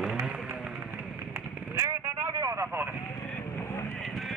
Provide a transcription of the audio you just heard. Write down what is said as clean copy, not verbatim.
17秒だそうです。